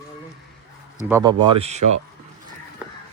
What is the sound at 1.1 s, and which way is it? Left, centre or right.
Speech, centre.